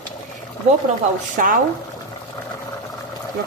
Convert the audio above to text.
Vou provar o sal.